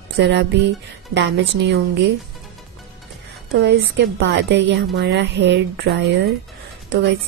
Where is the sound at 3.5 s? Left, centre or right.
Right.